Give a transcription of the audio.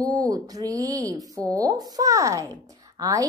2, 3, 4, 5. I